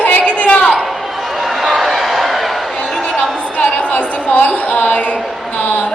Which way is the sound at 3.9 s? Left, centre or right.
Left.